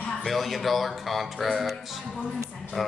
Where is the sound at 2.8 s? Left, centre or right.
Centre.